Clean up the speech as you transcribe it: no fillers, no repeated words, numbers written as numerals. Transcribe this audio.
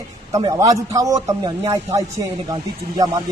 તમે અવાજ ઉઠાવો, તમને અન્યાય થાય છે એને ગાંધી ચિંધ્યા માર્ગે.